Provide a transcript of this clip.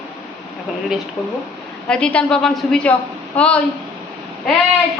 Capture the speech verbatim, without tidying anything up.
এখন একটু রেস্ট করবো। আর তিতান বাবান সুবি চ ওই এই।